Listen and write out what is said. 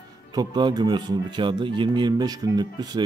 Toprağa gömüyorsunuz bu kağıdı. 20-25 günlük bir süre.